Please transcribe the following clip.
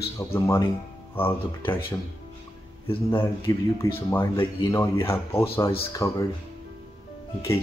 Of the money, of the protection. Isn't that give you peace of mind that you know you have both sides covered in case?